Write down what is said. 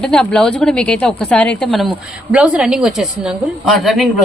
ఆ బ్లౌజ్ కూడా మీకైతే ఒక్కసారి అయితే మనము బ్లౌజ్ రన్నింగ్ వచ్చేస్తుంది అంకుల్. రన్నింగ్.